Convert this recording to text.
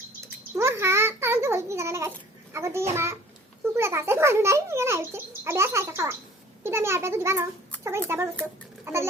মোৰ হাঁহ কাৰণটো হ'ল কি জানানে গাইছ? আগতে আমাৰ কুকুৰ এটা আছে, মানুহ নাই, সেইকাৰণে আহিছে আৰু বেয়া চাই আছে খাৱা। কিন্তু আমি ইয়াৰ পৰাতো দিবা নোৱাৰোঁ, চবেই হিচাপৰ বস্তু এটা দিলে।